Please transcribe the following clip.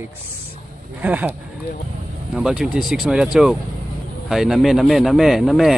Number 26 mairachok. Hai, name, name, name, name.